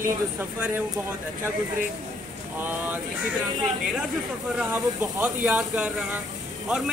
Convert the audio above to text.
लिए जो सफ़र है वो बहुत अच्छा गुजरे और इसी तरह से मेरा जो सफ़र रहा वो बहुत यादगार रहा और मैं।